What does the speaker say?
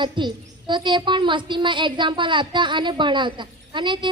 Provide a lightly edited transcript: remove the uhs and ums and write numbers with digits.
નથી, તો તે પણ મસ્તીમાં એક્ઝામ્પલ આપતા અને ભણાવતા અને તે.